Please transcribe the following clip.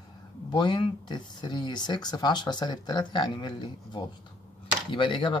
0.36 في 10 سالب 3 يعني ملي فولت. يبقى الإجابة.